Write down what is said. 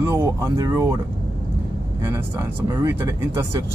Low on the road. You understand? So I reach at the intersection.